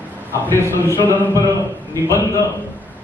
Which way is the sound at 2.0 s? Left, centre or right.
Right.